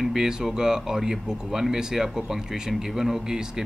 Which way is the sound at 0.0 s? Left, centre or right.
Centre.